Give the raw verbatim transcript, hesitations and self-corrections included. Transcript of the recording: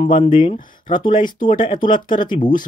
සම්බන්ධයෙන් රතු ලැයිස්තුවට ඇතුළත් කර තිබූ.